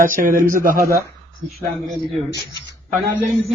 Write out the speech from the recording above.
Çerçevelerimizi daha da güçlendirebiliyoruz. Panellerimizin